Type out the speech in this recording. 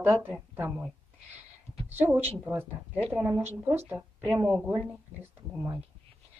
Солдаты домой. Все очень просто. Для этого нам нужен просто прямоугольный лист бумаги.